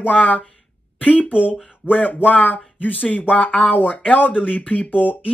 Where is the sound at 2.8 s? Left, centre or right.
Left.